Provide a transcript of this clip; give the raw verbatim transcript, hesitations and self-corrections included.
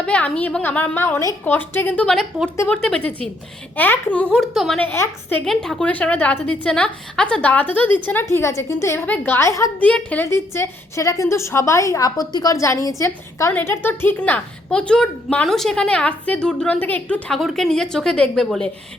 আমি এবং আমার মা অনেক কষ্টে কিন্তু মানে পড়তে পড়তে বেঁচেছি। এক মুহূর্ত মানে এক সেকেন্ড ঠাকুরের সামনে দাঁড়াতে দিচ্ছে না। আচ্ছা, দাঁড়াতে তো দিচ্ছে না ঠিক আছে, কিন্তু এভাবে গায়ে হাত দিয়ে ঠেলে দিচ্ছে, সেটা কিন্তু সবাই আপত্তিকর জানিয়েছে, কারণ এটা তো ঠিক না। প্রচুর মানুষ এখানে আসছে দূর দূরান্ত থেকে একটু ঠাকুরকে নিজের চোখে দেখবে বলে।